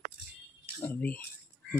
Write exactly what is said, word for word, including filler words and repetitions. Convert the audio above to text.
अभी।